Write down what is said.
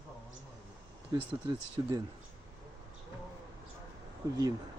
331. Він.